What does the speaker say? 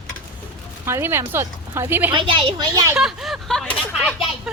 หอยพี่แหม่มสด หอยพี่แหม่ม หอยใหญ่หอยใหญ่หอยนะคะใหญ่